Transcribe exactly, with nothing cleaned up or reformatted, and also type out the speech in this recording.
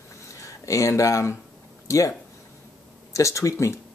And um, yeah, just tweet me.